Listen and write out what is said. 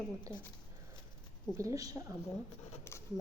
Бути більше або